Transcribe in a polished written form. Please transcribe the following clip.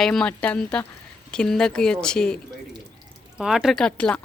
మట్టి అంతా కిందకి వచ్చి వాటర్ కట్ల.